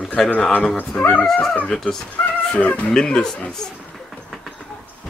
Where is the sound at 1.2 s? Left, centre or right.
Centre.